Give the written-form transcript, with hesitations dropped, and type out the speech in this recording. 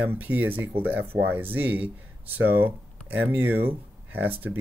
MP is equal to FYZ, so MU has to